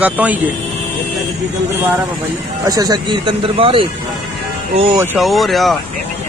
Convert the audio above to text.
کاتوں ہی جے؟ कीर्तन दरबार है बाबा जी। अच्छा, कीर्तन दरबार है। ओ अच्छा, हो रहा।